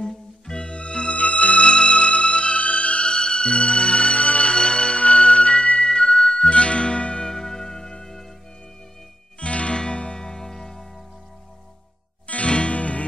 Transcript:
(no speech)